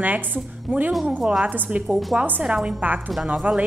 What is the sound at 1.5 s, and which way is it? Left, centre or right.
Speech, right.